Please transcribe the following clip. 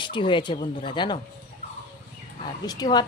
বৃষ্টি হয়েছে বন্ধুরা, জানো? আর বৃষ্টি হওয়ার।